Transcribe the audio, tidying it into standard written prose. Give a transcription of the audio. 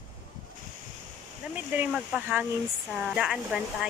Lamit diri magpahangin sa Daanbantayan.